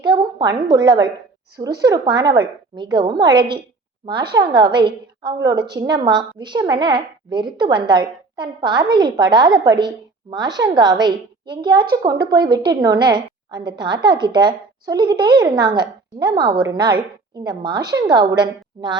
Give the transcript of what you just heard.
மிகவும் பண்புள்ளவள், சுறுசுறுப்பானவள், மிகவும் அழகி. மாஷாங்காவை அவங்களோட சின்னம்மா விஷமென வெறுத்து வந்தாள். தன் பார்வையில் படாதபடி மாஷங்காவை எங்கேயாச்சும் கொண்டு போய் விட்டுடணும்னு அந்த தாத்தா கிட்ட சொல்லிக்கிட்டே இருந்தாங்க. சின்னம்மா ஒரு நாள் இந்த மாஷங்காவுடன்